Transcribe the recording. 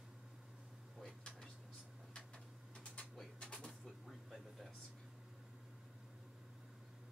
Wait, I just noticed something. Wait, what's right by the desk?